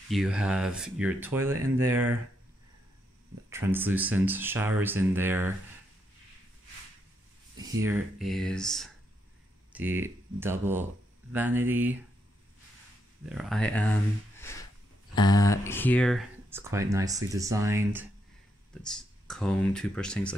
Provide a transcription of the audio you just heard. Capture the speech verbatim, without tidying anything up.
You have your toilet in there, translucent showers in there. Here is the double vanity. There I am. Uh, here it's quite nicely designed. That's comb, toothbrush, things like